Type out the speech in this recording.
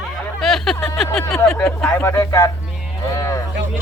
ผู้ที่ร่วมเดินสายมาด้วยกัน